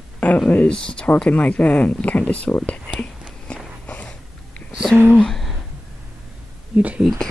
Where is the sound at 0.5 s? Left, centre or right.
Left.